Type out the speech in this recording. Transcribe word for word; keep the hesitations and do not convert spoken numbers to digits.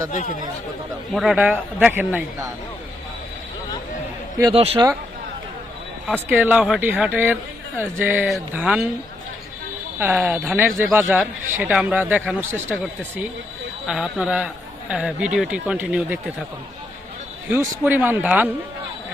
দেখি নি কত দাম। মোটাটা দেখেন নাই? না না। প্রিয় দর্শক, আজকে লাউহাটি হাটের আহ, যে ধান আহ, ধানের যে বাজার সেটা আমরা দেখানোর চেষ্টা করতেছি। আহ, আপনারা আহ, ভিডিওটি কন্টিনিউ দেখতে থাকুন। হিউজ পরিমাণ ধান।